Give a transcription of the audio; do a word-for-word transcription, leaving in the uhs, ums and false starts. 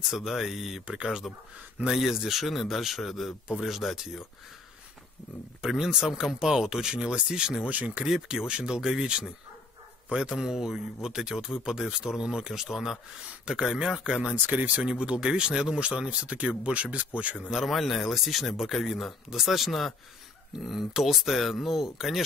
Да, и при каждом наезде шины дальше повреждать ее. Применен сам компаунд, очень эластичный, очень крепкий, очень долговечный. Поэтому вот эти вот выпады в сторону Nokian, что она такая мягкая, она, скорее всего, не будет долговечная. Я думаю, что они все-таки больше беспочвенные. Нормальная эластичная боковина. Достаточно толстая, ну, конечно.